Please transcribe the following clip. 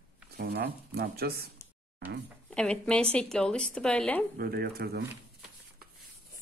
Sonra ne yapacağız? Evet, M şekli oluştu böyle. Böyle yatırdım.